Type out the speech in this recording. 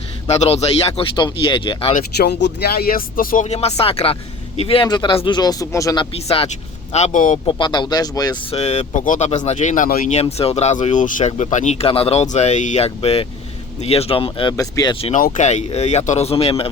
Na drodze i jakoś to jedzie, ale w ciągu dnia jest dosłownie masakra. I wiem, że teraz dużo osób może napisać, albo popadał deszcz, bo jest pogoda beznadziejna, no i Niemcy od razu już jakby panika na drodze i jakby jeżdżą bezpiecznie. No okej, ja to rozumiem.